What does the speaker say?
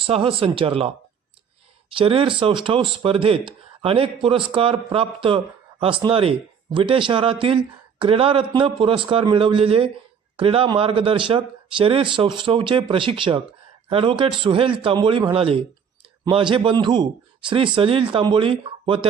उत्साह संचारला. शरीर सौष्ठव स्पर्धेत अनेक पुरस्कार प्राप्त असणारे विटे शहरातील क्रीडारत्न पुरस्कार मिळवलेले क्रीडा मार्गदर्शक, शरीर सौष्ठवचे प्रशिक्षक ॲडव्होकेट सुहेल तांबोळी म्हणाले, माझे बंधू श्री सलील तांबोळी व.